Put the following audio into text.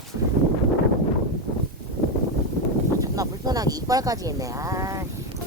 존나 불편하게 이빨까지 했네. 아.